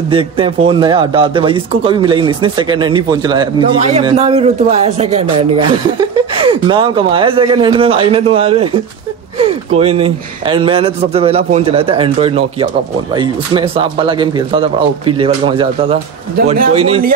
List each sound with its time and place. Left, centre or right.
0.1 s a man's voice: centre